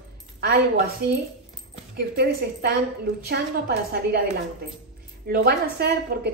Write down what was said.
Algo así, que ustedes están luchando para salir adelante. Lo van a hacer porque